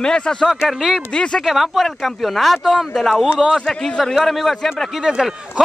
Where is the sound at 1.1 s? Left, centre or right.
Left.